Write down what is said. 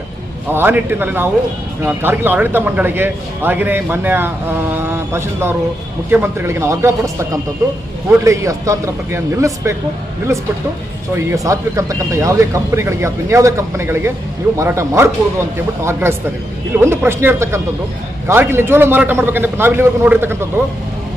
ಆ ನಿಟ್ಟಿನಲ್ಲಿ ನಾವು ಕಾರ್ಗಿಲ್ ಆಡಳಿತ ಮಂಡಳಿಗೆ ಹಾಗೆಯೇ ಮಾನ್ಯ ತಹಶೀಲ್ದಾರು, ಮುಖ್ಯಮಂತ್ರಿಗಳಿಗೆ ನಾವು ಆಗ್ರಹಪಡಿಸ್ತಕ್ಕಂಥದ್ದು, ಕೂಡಲೇ ಈ ಹಸ್ತಾಂತರ ಪ್ರಕ್ರಿಯೆಯನ್ನು ನಿಲ್ಲಿಸಬೇಕು. ನಿಲ್ಲಿಸ್ಬಿಟ್ಟು ಸೊ ಈಗ ಸಾತ್ವಿಕ್ ಅಂತಕ್ಕಂಥ ಯಾವುದೇ ಕಂಪನಿಗಳಿಗೆ ಅಥವಾ ಇನ್ಯಾವುದೇ ಕಂಪನಿಗಳಿಗೆ ನೀವು ಮಾರಾಟ ಮಾಡಿಕೊಡೋದು ಅಂತ ಹೇಳ್ಬಿಟ್ಟು ನಾವು ಆಗ್ರಹಿಸ್ತಾ ಇದ್ದೀವಿ. ಇಲ್ಲಿ ಒಂದು ಪ್ರಶ್ನೆ ಇರ್ತಕ್ಕಂಥದ್ದು, ಕಾರ್ಗಿಲ್ ನಿಜವಾಗ್ಲೂ ಮಾರಾಟ ಮಾಡ್ಬೇಕಂದ್ರೆ ನಾವಿಲ್ಲಿವರೆಗೂ ನೋಡಿರ್ತಕ್ಕಂಥದ್ದು.